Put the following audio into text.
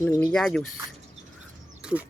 มันมีหญ้าอยู่